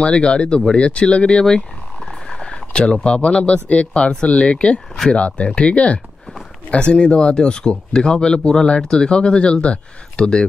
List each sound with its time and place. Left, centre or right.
0.0 s speech: centre